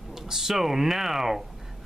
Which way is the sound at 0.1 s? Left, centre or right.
Centre.